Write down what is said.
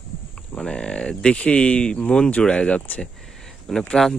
মানে দেখেই মন জুড়ায় যাচ্ছে, মানে প্রাণ।